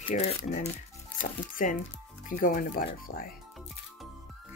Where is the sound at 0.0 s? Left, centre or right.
Centre.